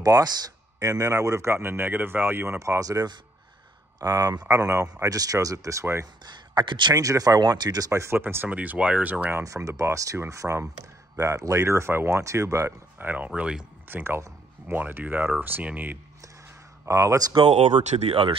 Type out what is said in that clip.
Bus, and then I would have gotten a negative value and a positive. I don't know. I just chose it this way. I could change it if I want to just by flipping some of these wires around from the bus to and from that later if I want to, but I don't really think I'll want to do that or see a need. Let's go over to the other